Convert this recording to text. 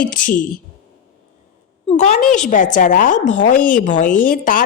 দিচ্ছি। গণেশ বেচারা ভয়ে ভয়ে তার।